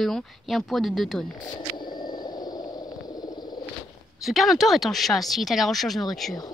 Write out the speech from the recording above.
De long et un poids de 2 tonnes. Ce Carnotaure est en chasse, il est à la recherche de nourriture.